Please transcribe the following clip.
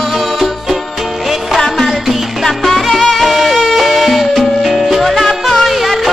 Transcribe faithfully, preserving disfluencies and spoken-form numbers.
Esa maldita pared, yo la voy a